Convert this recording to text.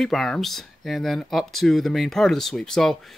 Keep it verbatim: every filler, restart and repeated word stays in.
Arms and then up to the main part of the sweep. So